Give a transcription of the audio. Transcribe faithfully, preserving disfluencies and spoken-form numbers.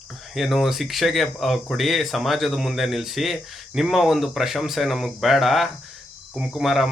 ಏನು ಶಿಕ್ಷೆಗೆ ಆ, ಕೊಡಿ, ಸಮಾಜದ ಮುಂದೆ ನಿಲ್ಲಿಸಿ. ನಿಮ್ಮ ಒಂದು ಪ್ರಶಂಸೆ ನಮಗೆ ಬೇಡ. ಕುಂಕುಮಾರ.